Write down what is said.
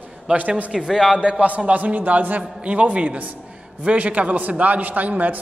Nós temos que ver a adequação das unidades envolvidas. Veja que a velocidade está em metros.